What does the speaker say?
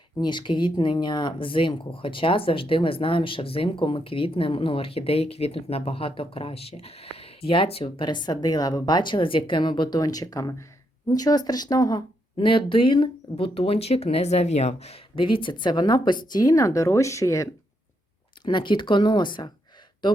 Ніж квітнення взимку. Хоча завжди ми знаємо, що взимку ми квітнемо, ну, орхідеї квітнуть набагато краще. Я цю пересадила, ви бачили, з якими бутончиками? Нічого страшного, не один бутончик не зав'яв. Дивіться, це вона постійно дорощує на квітконосах.